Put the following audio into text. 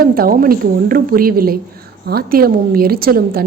தவமணிக்கு ஒன்றும் புரியவில்லை. ஆத்திரமும் எரிச்சலும் தன்.